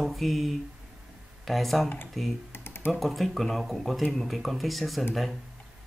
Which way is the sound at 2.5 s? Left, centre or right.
Left.